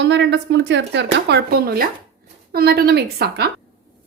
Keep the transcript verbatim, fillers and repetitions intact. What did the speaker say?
ഒന്നോ രണ്ടോ സ്പൂൺ ചേർത്ത് ചേർക്കാം, കുഴപ്പമൊന്നുമില്ല. നന്നായിട്ടൊന്ന് മിക്സ് ആക്കാം.